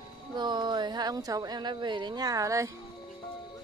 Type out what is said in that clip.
Rồi, hai ông cháu bọn em đã về đến nhà ở đây.